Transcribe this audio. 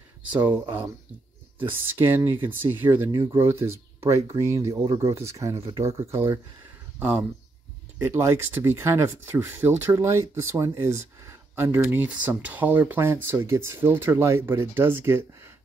So the skin, you can see here, the new growth is bright green. The older growth is kind of a darker color. It likes to be kind of through filter light. This one is underneath some taller plants, so it gets filter light, but it does get